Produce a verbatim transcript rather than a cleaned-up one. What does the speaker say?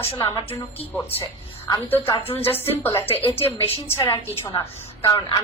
আসলে আমার জন্য কি করছে? আমি তো তার জন্য জাস্ট সিম্পল একটা এটিএম মেশিন ছাড়া আর কিছু না। কারণ।